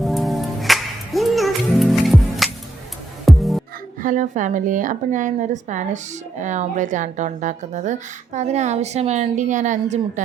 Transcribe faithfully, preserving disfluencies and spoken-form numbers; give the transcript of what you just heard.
Hello family, അപ്പോൾ ഞാൻ ഇന്നൊരു സ്പാനിഷ് ഓംലേറ്റ് ആണ് കേട്ടോ ഉണ്ടാക്കുന്നത്. അപ്പോൾ അതിനാവശ്യം വേണ്ടി ഞാൻ അഞ്ച് മുട്ട.